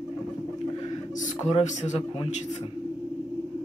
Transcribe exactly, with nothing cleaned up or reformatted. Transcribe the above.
Скоро все закончится.